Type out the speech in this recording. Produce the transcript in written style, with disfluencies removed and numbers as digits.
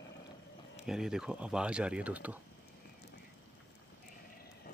यार ये देखो आवाज़ आ रही है दोस्तों।